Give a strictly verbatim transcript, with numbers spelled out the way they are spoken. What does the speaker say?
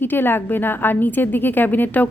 ছিটে লাগবে না। আর নিচের দিকে ক্যাবিনেটটাও।